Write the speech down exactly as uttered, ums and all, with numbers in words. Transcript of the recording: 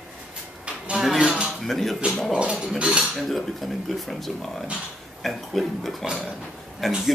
Wow. Many of, many of them, not all, but many of them ended up becoming good friends of mine and quitting the Klan and giving.